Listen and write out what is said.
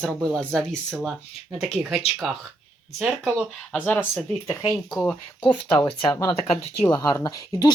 Зробила, завісила на таких гачках дзеркало, а зараз сидить тихенько кофта оця, вона така до тіла гарна. І дуже.